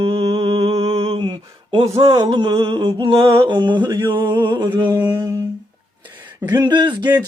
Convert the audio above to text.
O zalimi bulamıyorum. Gündüz gece.